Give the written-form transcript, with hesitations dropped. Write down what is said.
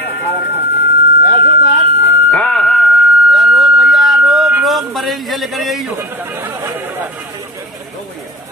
ऐसो कर। हाँ। यार रोक भैया, रोक, रोक, बरेली से लेकर गई हो।